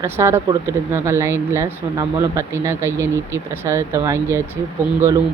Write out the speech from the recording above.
பிரசாதம் கொடுத்துட்டு இருந்தாங்க லைனில். ஸோ நம்மளும் பார்த்திங்கன்னா கையை நீட்டி பிரசாதத்தை வாங்கியாச்சு. பொங்கலும்.